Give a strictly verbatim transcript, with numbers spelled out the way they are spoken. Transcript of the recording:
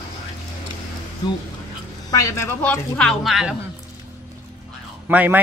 ไปแล้วแม่ป้าพ่อกูเฒ่ามาแล้ว ไม่ไม่.